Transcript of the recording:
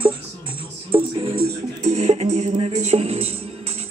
And you never change.